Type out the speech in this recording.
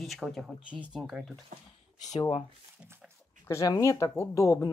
Водичка у тебя хоть чистенькая тут. Все. Скажи, а мне так удобно.